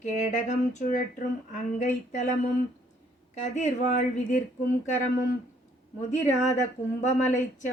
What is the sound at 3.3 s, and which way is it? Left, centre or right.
Speech, left.